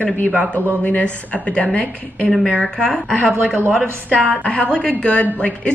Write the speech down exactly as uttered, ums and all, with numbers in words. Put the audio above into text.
Gonna be about the loneliness epidemic in America. I have like a lot of stats. I have like a good, like it's